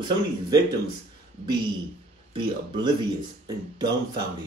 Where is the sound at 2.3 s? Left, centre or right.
Centre.